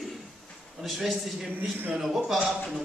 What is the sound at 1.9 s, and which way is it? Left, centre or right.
Speech, centre.